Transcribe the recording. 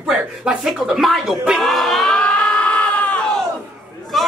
Rare, like Cinco de Mayo, bitch.